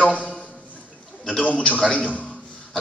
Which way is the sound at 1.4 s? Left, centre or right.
Left.